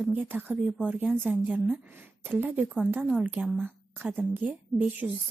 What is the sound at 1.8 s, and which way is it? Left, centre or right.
Speech, right.